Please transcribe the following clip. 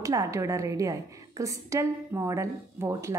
Bottle art ഇവിടെ റെഡിയായി. Crystal model bottle.